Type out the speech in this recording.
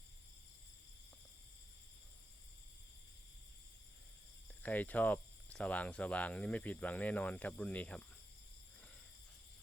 ใครชอบสว่างสว่างนี่ไม่ผิดหวังแน่นอนครับรุ่นนี้ครับ